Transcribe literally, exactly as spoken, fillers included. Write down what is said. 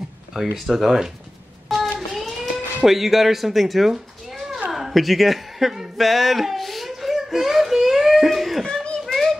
Oh, you're still going. Wait, you got her something too? Yeah. Would you get her bed? Bed, Bear. Happy birthday.